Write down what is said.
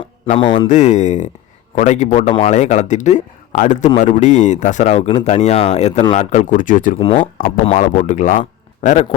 நம்ம வந்து கொடைக்கு போட்ட மாலையை கலத்திட்டு அடுத்து மறுபடி தசராவுக்குன்னு தனியாக எத்தனை நாட்கள் குறித்து வச்சுருக்கோமோ அப்போ மாலை போட்டுக்கலாம். வேறு.